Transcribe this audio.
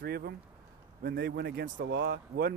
Three of them, when they went against the law, one.